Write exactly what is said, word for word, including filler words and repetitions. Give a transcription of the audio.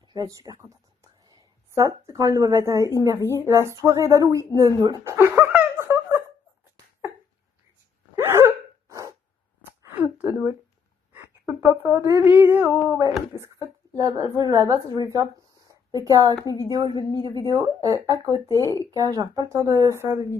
Je vais être super contente. Ça, quand elle va être émerveillée, la soirée d'Halloween. Non, non. De Noël. Je peux pas faire des vidéos, mais oui, parce qu'en fait, là, moi, à la base, je voulais faire mais car avec mes vidéos, je mis des vidéos euh, à côté, car j'aurais pas le temps de faire de vidéos.